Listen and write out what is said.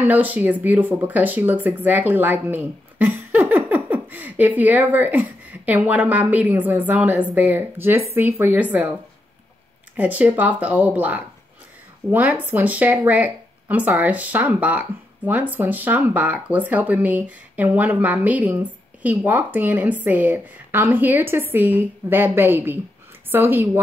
Know she is beautiful because she looks exactly like me. If you ever in one of my meetings when Zona is there, just see for yourself. A chip off the old block. Once when Shambach was helping me in one of my meetings, he walked in and said, "I'm here to see that baby." So he